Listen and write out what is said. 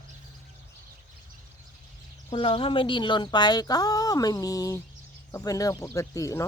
คนเราถ้าไม่ดิ้นรนไปก็ไม่มี ก็เป็นเรื่องปกติเนาะ